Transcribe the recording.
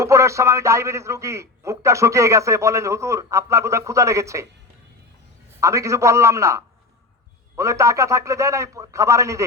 দুপুরের সময় আমি ডায়াবেটিস রোগী, মুখটা শুকিয়ে গেছে, বলেন হুজুর আপনার বোধহয় ক্ষুধা লেগেছে। আমি কিছু বললাম না। বলে টাকা থাকলে দেন, আমি খাবার এনে দিই।